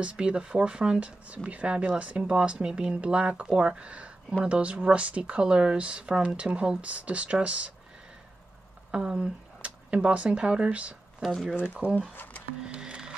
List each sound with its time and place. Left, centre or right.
0.0 s speech: right
8.9 s speech: centre
11.2 s speech: centre
11.8 s speech: left
12.2 s a sound: left
12.6 s music: centre